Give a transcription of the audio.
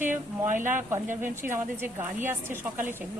ময়লা কনজারভেন্সির আমাদের যে গাড়ি আসছে সকালে, সেগুলো।